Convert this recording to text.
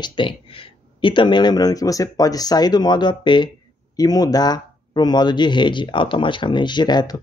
Tem. E também lembrando que você pode sair do modo AP e mudar para o modo de rede automaticamente direto.